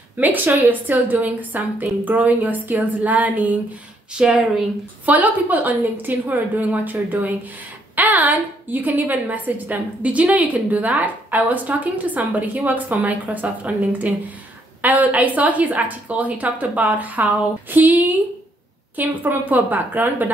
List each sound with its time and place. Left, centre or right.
0.2 s a woman's voice: right
4.2 s speech: centre
5.0 s a woman's voice: right